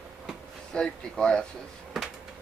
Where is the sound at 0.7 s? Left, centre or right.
Centre.